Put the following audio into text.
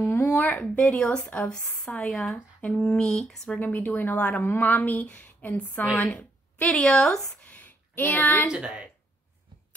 More videos of Saya and me, because we're going to be doing a lot of mommy and son videos. And I agree to that.